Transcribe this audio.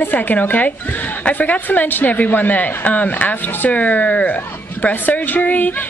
A second, okay? I forgot to mention to everyone that after breast surgery,